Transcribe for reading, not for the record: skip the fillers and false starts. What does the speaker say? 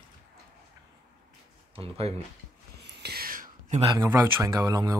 On the pavement. I think we're having a road train go along.